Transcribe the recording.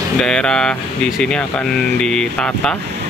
Daerah di sini akan ditata.